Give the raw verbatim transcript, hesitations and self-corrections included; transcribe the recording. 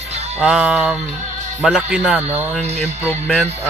Um, malaki na, no, ang improvement.